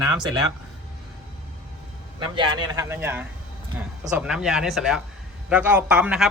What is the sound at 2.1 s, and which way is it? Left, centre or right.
A man's voice, centre.